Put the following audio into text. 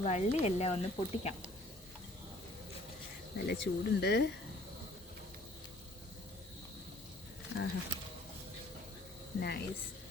വള്ളിയെല്ലാം ഒന്ന് പൊട്ടിക്കാം. നല്ല ചൂടുണ്ട്. ആഹാ, നൈസ്.